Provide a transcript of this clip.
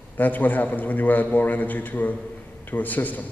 That's what happens when you add more energy to a system.